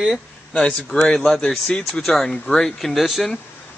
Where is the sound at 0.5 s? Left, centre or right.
Centre.